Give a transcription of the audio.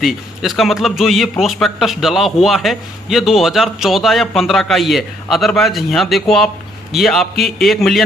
इसका मतलब जो ये प्रोस्पेक्टस डला हुआ है ये 2014 या 15 का ही है। अदरवाइज यहाँ देखो आप, ये आपकी 1 मिलियन।